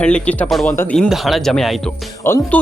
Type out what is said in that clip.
ಹೇಳಲಿಕ್ಕೆ ಇಷ್ಟಪಡುವಂಥದ್ದು, ಇಂದು ಹಣ ಜಮೆ ಆಯಿತು ಅಂತೂ.